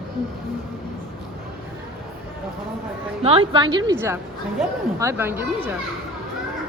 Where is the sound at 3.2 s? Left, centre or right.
Right.